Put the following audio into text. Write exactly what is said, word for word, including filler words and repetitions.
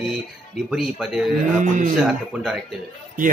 Di, diberi pada uh, producer ataupun director. Ya.